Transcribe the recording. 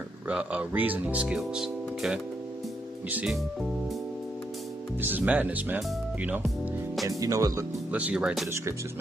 Reasoning skills, okay? You see? This is madness, man, you know? And you know what? Let's get right to the scriptures, man.